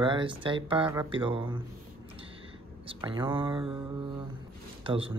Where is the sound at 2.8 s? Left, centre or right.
Centre.